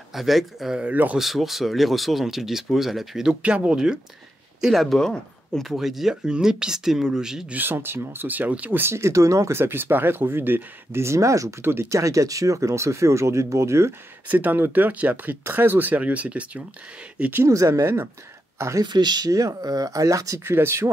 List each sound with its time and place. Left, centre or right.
0.1 s speech: centre
0.7 s speech: centre
1.1 s speech: centre
7.5 s speech: right
14.2 s speech: right
17.5 s speech: right
18.8 s speech: right
20.4 s speech: right